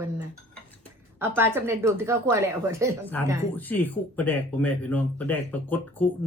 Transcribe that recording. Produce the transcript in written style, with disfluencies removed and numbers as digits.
ນນະ ເອົາປາสำเร็จรูปที่เขาคั่วแล้ว สามคุสี่คุปลาแดก พ่อแม่พี่น้อง ปลาแดกปลากดคุ